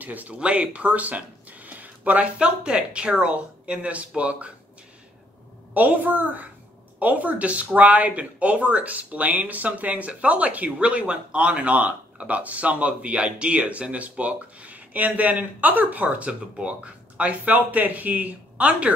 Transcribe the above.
Lay person. But I felt that Carroll in this book over-described and over-explained some things. It felt like he really went on and on about some of the ideas in this book. And then in other parts of the book, I felt that he under